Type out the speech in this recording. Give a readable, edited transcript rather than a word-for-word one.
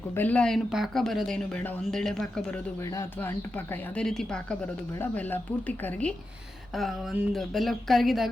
ಬೆಲ್ಲ ಏನು ಪಾಕ ಬರೋದೇನು ಬೇಡ, ಒಂದೆಳೆ ಪಾಕ ಬರೋದು ಬೇಡ ಅಥವಾ ಅಂಟು ಪಾಕ ಯಾವುದೇ ರೀತಿ ಪಾಕ ಬರೋದು ಬೇಡ. ಬೆಲ್ಲ ಪೂರ್ತಿ ಕರಗಿ, ಒಂದು ಬೆಲ್ಲ ಕರಗಿದಾಗ.